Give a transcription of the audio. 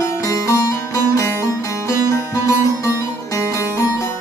(no speech)